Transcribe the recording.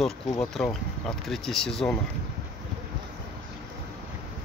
Клуб Атырау. Открытие сезона.